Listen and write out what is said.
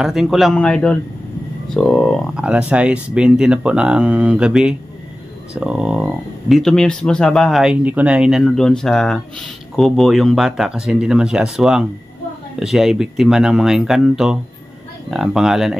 Parating ko lang mga idol. So alas 6:20 na po ng gabi. So dito mismo sa bahay, hindi ko na inano doon sa kubo yung bata kasi hindi naman siya aswang. So siya ay biktima ng mga engkanto na ang pangalan ay